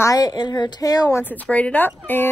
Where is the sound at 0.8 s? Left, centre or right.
Left.